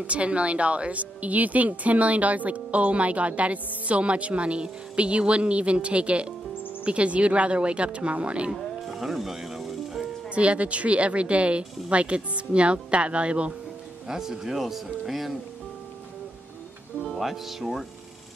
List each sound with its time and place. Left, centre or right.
0.0 s a woman's voice: right
8.6 s music: centre
10.3 s speech: right
14.0 s speech: centre
17.2 s speech: centre